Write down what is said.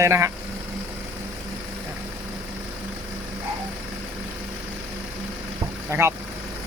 เลยนะฮะ นะครับ